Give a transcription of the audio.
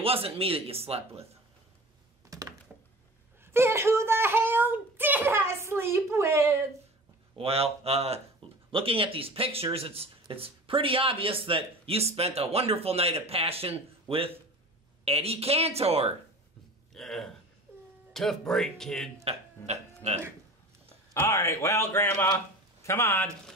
It wasn't me that you slept with. Then who the hell did I sleep with? Well, looking at these pictures, it's pretty obvious that you spent a wonderful night of passion with Eddie Cantor. Yeah. Tough break, kid. All right, well, Grandma, come on.